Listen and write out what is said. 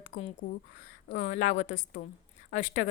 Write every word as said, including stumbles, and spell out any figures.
कुंकू लावत असतो. अष्ट.